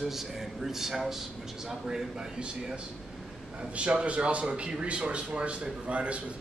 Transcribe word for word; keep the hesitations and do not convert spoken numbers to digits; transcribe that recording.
And Ruth's House, which is operated by U C S. Uh, the shelters are also a key resource for us. They provide us with